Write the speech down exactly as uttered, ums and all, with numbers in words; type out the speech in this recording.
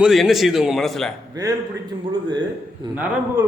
போது என்ன செய்யுது உங்க மனசுல? வேல் பிடிக்கும் பொழுது நரம்புகள்.